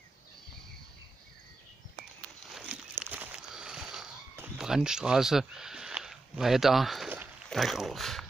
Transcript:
Brandstraße weiter bergauf.